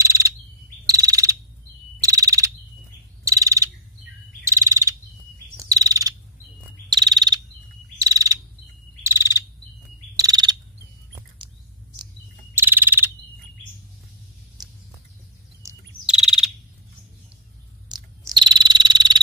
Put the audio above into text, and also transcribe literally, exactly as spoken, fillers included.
(no speech)